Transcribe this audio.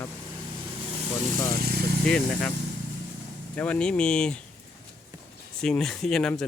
ฝนก็สดชื่นนะครับ และวันนี้มี สิ่งหนึ่งที่จะนำเส